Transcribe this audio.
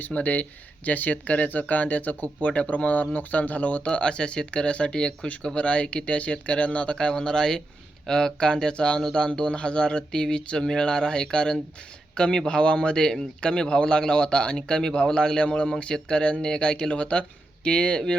मध्ये ज्या शेतकऱ्याचं कांद्याचं खूप मोठ्या प्रमाणावर नुकसान झालं होतं, अशा शेतकऱ्यासाठी एक खुशखबर आहे की त्या शेतकऱ्यांना आता काय होणार आहे, कांद्याचं अनुदान 2023चं मिळणार आहे. कारण कमी भावामध्ये कमी भाव लागला होता आणि कमी भाव लागल्यामुळं मग शेतकऱ्यांनी काय केलं होतं की.